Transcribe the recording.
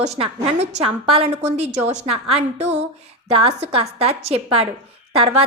జ్యోత్స్న, నన్ను చంపాలనుకుంది జ్యోత్స్న అంటూ దాసు కాస్త చెప్పాడు. తర్వాత.